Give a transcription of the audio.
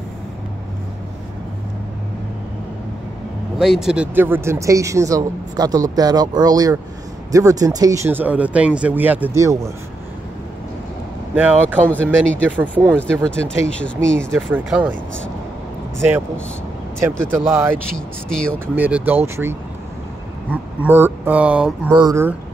Relating to the different temptations, I forgot to look that up earlier. Different temptations are the things that we have to deal with. Now, it comes in many different forms. Different temptations means different kinds. Examples: tempted to lie, cheat, steal, commit adultery, murder.